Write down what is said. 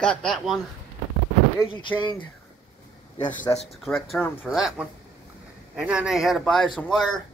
Got that one daisy chained. Yes, that's the correct term for that one. And then they had to buy some wire.